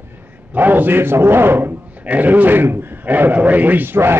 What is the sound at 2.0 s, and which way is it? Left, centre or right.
A man's voice, right.